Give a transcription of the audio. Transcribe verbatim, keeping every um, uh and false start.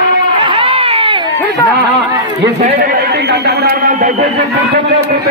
ఈ side lighting దయచేసి కూర్చొని.